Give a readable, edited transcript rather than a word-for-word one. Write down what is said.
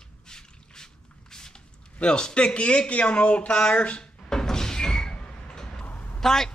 Little sticky icky on the old tires. Type